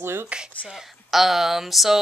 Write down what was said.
Luke. What's up? So